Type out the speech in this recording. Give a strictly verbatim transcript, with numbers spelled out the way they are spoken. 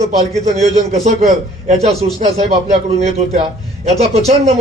पालखीचं नियोजन कसं कर, याच्या सूचना साहेब आपल्याकडून येत होत्या. याचा प्रचंड.